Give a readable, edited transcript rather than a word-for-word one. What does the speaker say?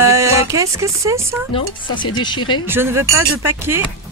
Qu'est-ce que c'est ça? Non, ça s'est déchiré. Je ne veux pas de paquet.